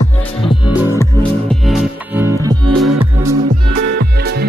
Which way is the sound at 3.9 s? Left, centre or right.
Right.